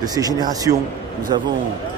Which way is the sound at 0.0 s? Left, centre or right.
Centre.